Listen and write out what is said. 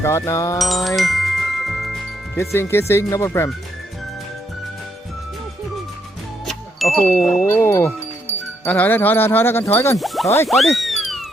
กอดหน่อย Kissing, kissing, no problem. โอ้โหอ่ะถอยถอยถอยถอยถอยกันถอยกันถอยกอดดิ.